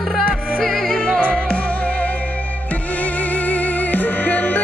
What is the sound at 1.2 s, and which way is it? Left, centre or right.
Music, left.